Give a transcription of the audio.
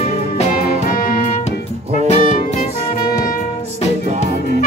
Stand by me. Oh, stand by me.